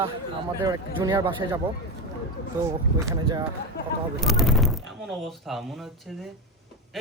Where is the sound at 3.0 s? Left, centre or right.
Centre.